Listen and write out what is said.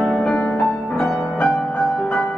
(no speech)